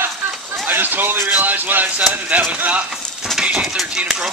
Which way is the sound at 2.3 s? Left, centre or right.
Right.